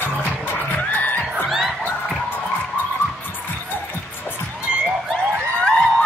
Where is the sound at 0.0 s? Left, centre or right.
Left.